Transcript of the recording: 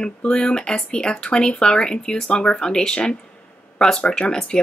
Bloom SPF 20 Flower Infused Longwear Foundation, Broad Spectrum SPF.